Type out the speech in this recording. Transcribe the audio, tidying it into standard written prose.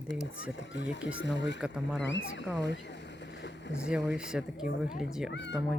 Дивіться, такий якийсь новий катамаран цікавий. З'явився такий у вигляді автомобіля.